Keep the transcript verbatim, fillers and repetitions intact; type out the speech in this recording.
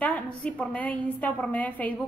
No sé si por medio de Insta o por medio de Facebook.